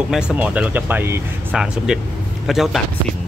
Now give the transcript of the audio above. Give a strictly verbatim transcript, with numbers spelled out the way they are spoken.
แม่สมรแต่เราจะไปศาลสมเด็จพระเจ้าตากสิน